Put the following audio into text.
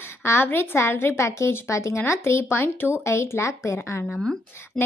Average salary package பார்த்தீங்கன்னா 3.28 lakh per annum.